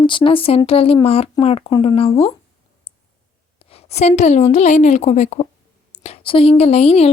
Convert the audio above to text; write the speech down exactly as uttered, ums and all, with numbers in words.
ಇಂಚ್ನ ಸೆಂಟ್ರಲ್ಲಿ ಮಾರ್ಕ್ ಮಾಡಿಕೊಂಡು ನಾವು ಸೆಂಟ್ರಲ್ಲಿ ಒಂದು ಲೈನ್ ಎಳ್ಕೋಬೇಕು. ಸೊ ಹೀಗೆ ಲೈನ್.